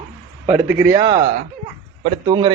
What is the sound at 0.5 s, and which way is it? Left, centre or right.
Speech, centre.